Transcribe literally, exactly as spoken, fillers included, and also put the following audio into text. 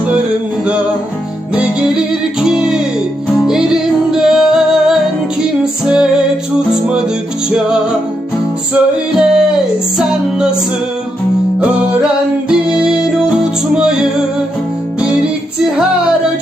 Avuçlarımda ne gelir ki elimden kimse tutmadıkça? Söyle, sen nasıl öğrendin unutmayı? Birikti her.